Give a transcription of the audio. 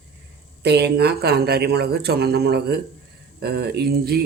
തേങ്ങ, കാന്താരി മുളക്, ചുമന്ന മുളക്, ഇഞ്ചി.